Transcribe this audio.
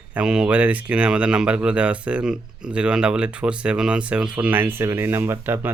এবং মোবাইলের স্ক্রিনে আমাদের নাম্বারগুলো দেওয়া আছে, 01884717497। এই নাম্বারটা আপনার।